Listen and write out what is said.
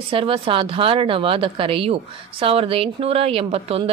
ಸರ್ವಸಾಧಾರಣವಾದ ಕರೆಯು 1881.